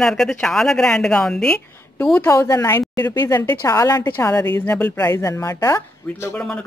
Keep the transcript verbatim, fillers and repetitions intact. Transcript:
కదా, చాలా గ్రాండ్ గా ఉంది. Two thousand ninety rupees అంటే చాలా అంటే చాలా రీజనబుల్ ప్రైస్ అన్నమాట. వీటిలో కూడా మనకు.